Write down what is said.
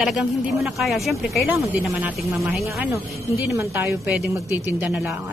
Talagang hindi mo na kaya. Siyempre, kailangan din naman nating mamahinga. Ano, hindi naman tayo pwedeng magtitinda na lang.